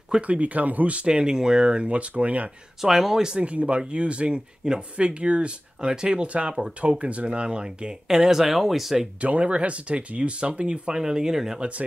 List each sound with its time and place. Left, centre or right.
0.2 s speech: right
2.8 s speech: centre
3.3 s speech: right; by 9.0 s centre
9.2 s speech: right; by 11.6 s centre